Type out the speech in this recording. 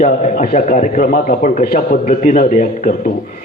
अशा कार्यक्रमात आपण कशा पद्धतीनं रिॲक्ट करतो.